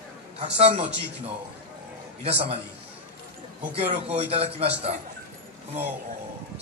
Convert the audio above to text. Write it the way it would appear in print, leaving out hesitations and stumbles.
たくさんの地域の皆様にご協力をいただきました。この。